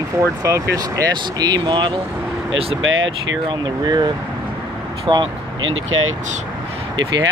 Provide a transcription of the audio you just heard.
Ford Focus SE model, as the badge here on the rear trunk indicates. If you